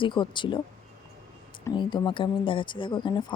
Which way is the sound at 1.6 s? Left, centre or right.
Centre.